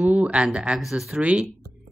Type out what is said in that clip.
and x3.